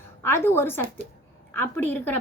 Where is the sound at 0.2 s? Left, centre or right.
Centre.